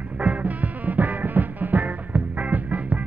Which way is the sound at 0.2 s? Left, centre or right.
Right.